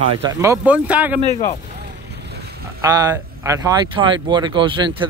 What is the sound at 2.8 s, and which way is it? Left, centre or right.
Speech, centre.